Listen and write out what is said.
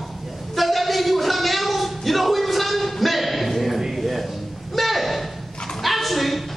Does that mean he was hunting animals? You know who he was hunting? Man. Yes. Man. Actually,